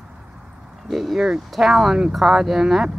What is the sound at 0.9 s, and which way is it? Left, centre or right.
Speech, centre.